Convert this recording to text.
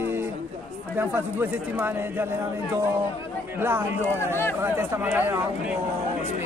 Abbiamo fatto 2 settimane di allenamento blando e con la testa magari era un po' spenta.